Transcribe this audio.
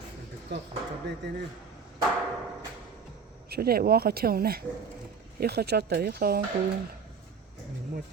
Số để qua khỏi trường này. Ít khó cho tới khó cũng.